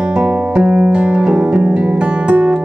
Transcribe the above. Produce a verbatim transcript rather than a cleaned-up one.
(no speech)